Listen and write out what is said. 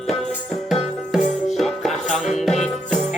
সখা সঙ্গে।